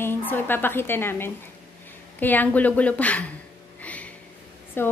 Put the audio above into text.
So, ipapakita namin. Kaya ang gulo-gulo pa. So,